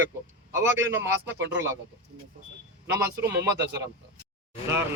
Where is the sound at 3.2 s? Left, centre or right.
Centre.